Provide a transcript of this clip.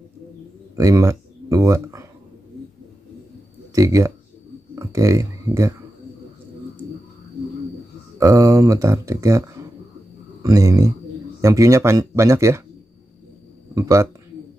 5, 2, 3. Oke, 3. Bentar, 3. Ini yang view-nya banyak ya. 4.